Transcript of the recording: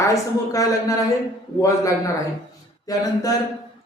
I समोर काय लागणार आहे? वॉज लागणार आहे. त्यानंतर.